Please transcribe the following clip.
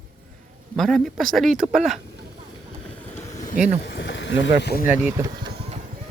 Marami pa sila dito pala. Ayan o, lugar po nila dito.